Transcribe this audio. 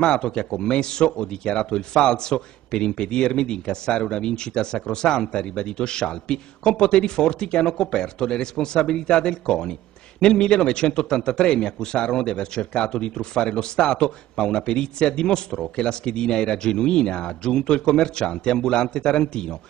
Che ha commesso o dichiarato il falso per impedirmi di incassare una vincita sacrosanta, ha ribadito Scialpi, con poteri forti che hanno coperto le responsabilità del CONI. Nel 1983 mi accusarono di aver cercato di truffare lo Stato, ma una perizia dimostrò che la schedina era genuina, ha aggiunto il commerciante ambulante tarantino.